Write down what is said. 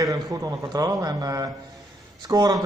Goed onder controle en scorend.